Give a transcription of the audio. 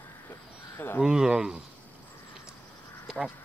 Hello.